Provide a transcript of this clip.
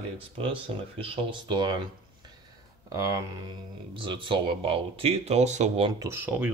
AliExpress in official store. That's all about it. Also want to show you.